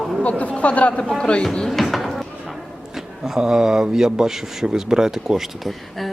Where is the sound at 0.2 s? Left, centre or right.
Left.